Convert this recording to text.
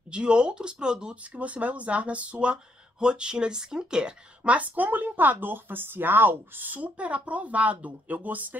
de outros produtos que você vai usar na sua rotina de skincare. Mas como limpador facial, super aprovado. Eu gostei.